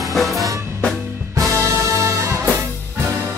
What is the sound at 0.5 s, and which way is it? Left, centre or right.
Music, right.